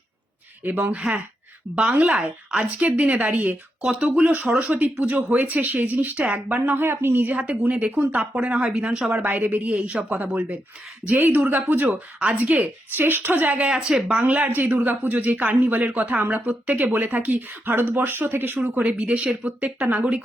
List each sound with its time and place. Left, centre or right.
0.6 s speech: right
1.9 s speech: right
4.7 s speech: right
6.7 s speech: right
7.3 s speech: right
9.1 s speech: right
9.7 s speech: right
12.2 s speech: right
12.9 s speech: right
13.7 s speech: centre
14.2 s speech: right
20.0 s speech: centre